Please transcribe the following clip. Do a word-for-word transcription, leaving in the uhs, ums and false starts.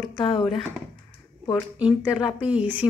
Portadora por Interrapidísimo.